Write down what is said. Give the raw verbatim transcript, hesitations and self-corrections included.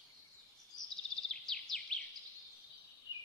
(no speech)